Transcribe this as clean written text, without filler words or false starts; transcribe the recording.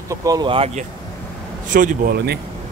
Protocolo Águia. Show de bola, né?